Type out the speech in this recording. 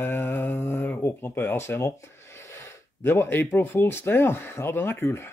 Åpne opp øya og se nå. Det var April Fool's Day, ja. Ja, den er kul.